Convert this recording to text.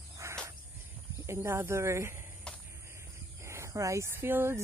Another rice fields.